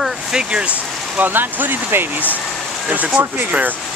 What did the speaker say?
Figures, well, not including the babies. There's four Infants of Despair.